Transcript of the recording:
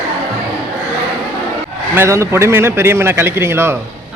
அம்மா, இது வந்து பொடி மீன் பெரிய மீனாக கழிக்கிறீங்களோ?